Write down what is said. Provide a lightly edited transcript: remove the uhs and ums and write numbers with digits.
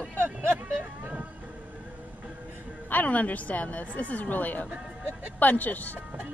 I don't understand this. This is really a bunch of.